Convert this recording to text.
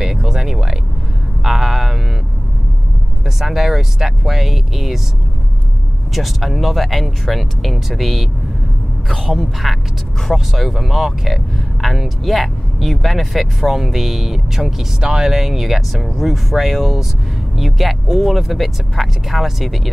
Vehicles anyway. The Sandero Stepway is just another entrant into the compact crossover market, and yeah, you benefit from the chunky styling, you get some roof rails, you get all of the bits of practicality that you'd